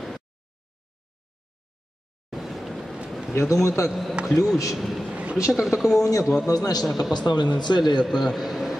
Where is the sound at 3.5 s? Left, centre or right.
Left.